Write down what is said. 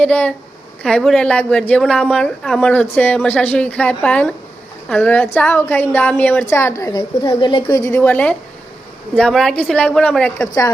এটা খাইবো লাগবে। যেমন আমার আমার হচ্ছে আমার শাশুড়ি খায় পান আর চাও খাই, কিন্তু আমি আবার চাটা খাই। কোথাও গেলে কেউ যদি বলে যে আমার আর কিছু লাগবে না, আমার এক কাপ চা।